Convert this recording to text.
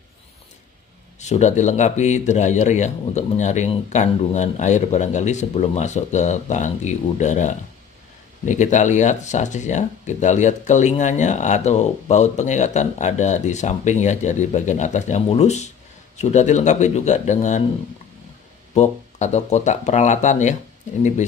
Sudah dilengkapi dryer ya untuk menyaring kandungan air barangkali sebelum masuk ke tangki udara. Ini kita lihat sasisnya, kita lihat kelingannya atau baut pengikatan ada di samping ya, jadi bagian atasnya mulus. Sudah dilengkapi juga dengan box atau kotak peralatan ya. Ini